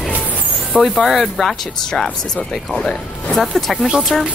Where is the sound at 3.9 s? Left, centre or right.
Centre.